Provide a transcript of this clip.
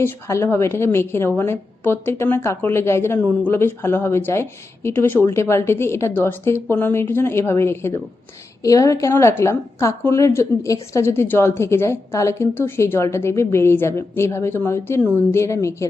বেশ ভালোভাবে এটাকে মেখে নেবো, মানে প্রত্যেকটা মানে কাঁকরোলের গায়ে যেন নুনগুলো বেশ ভালোভাবে যায়। একটু বেশ উল্টে পাল্টে দিয়ে এটা 10 থেকে 15 মিনিটের জন্য এভাবে রেখে দেবো। এভাবে কেন রাখলাম, কাঁকরোলের এক্সট্রা যদি জল থেকে যায় তাহলে কিন্তু সেই জলটা দেখবে বেরিয়ে যাবে। এইভাবে তোমরা যদি নুন দিয়ে এটা মেখে।